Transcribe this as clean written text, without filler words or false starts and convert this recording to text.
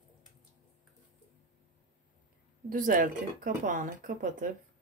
Düzeltip kapağını kapatıp.